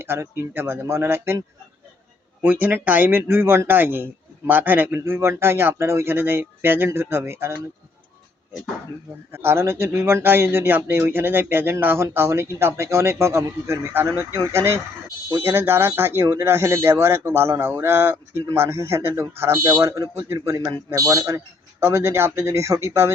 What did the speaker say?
আরও 3টা বাজে। মনে রাখবেন, ওইখানে টাইমের 2 ঘন্টা আগে মাথায় রাখবেন, 2 ঘন্টা আগে আপনারা ওইখানে যাই প্রেজেন্ট হতে হবে। কারণ হচ্ছে 2 ঘন্টা আগে যদি আপনি ওইখানে যাই প্রেজেন্ট না হন, তাহলে কিন্তু আপনাকে অনেক বকাবকি করবে। কারণ হচ্ছে ওইখানে যারা থাকে ওদের আসলে ব্যবহার এত ভালো না, ওরা কিন্তু মানুষের সাথে একটু খারাপ ব্যবহার করে, প্রচুর পরিমাণ ব্যবহার করে। তবে যদি আপনি সঠিকভাবে।